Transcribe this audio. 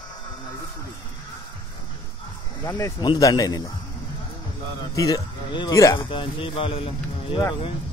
ముందు దండే నీళ్ళు తీరా.